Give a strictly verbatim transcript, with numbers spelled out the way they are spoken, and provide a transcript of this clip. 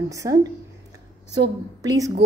Concerned. So please go.